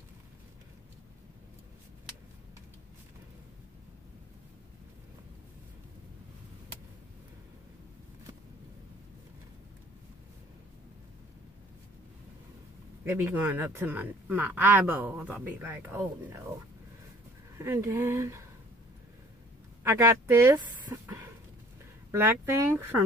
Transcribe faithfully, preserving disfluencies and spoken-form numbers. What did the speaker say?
They be going up to my, my eyeballs. I'll be like, oh no. And then I got this black thing from